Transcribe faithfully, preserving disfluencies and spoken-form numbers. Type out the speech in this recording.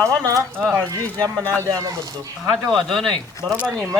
આવે ને હા. અરજી હિસાબ બનાવી દેવાનો બધો. હા, તો વાંધો નહીં. બરોબર ને? એમાં.